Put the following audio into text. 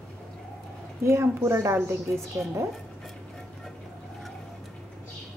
ये हम पूरा डाल देंगे इसके अंदर।